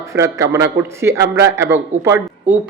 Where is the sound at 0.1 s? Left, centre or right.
Centre.